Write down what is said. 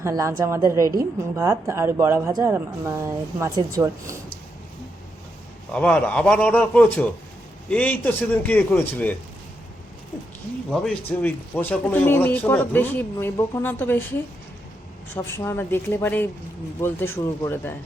Lunch আমাদের ready, ভাত আর বড়া ভাজা আর মাছের ঝোল। আবার আবার অর্ডার করেছো? এই তো সেদিন কে করেছিলে। কিভাবে ওই পয়সা কোনো তুমি করো বেশি, বকো না তো বেশি, সবসময় আমার দেখলে পারে বলতে শুরু করে দেয়।